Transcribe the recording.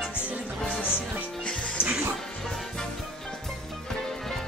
Sitting close the ceiling.